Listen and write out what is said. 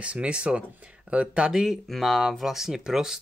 Smysl. Tady má vlastně prostor.